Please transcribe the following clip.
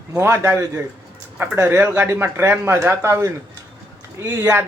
મોજ આવી ગઈ. આપણે રેલગાડીમાં, ટ્રેનમાં જતા હોય ને એ યાદ.